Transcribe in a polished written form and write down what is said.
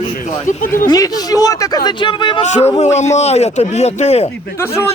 Ничего, так а зачем вы его Що ви ламаєте, б'єте? То что он